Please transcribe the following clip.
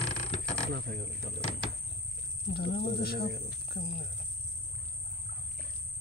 সাপ না থাকে জলের মধ্যে। জলের মধ্যে সাপ কেমন?